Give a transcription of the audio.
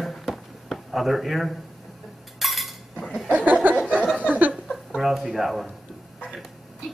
Other ear? Where else you got one?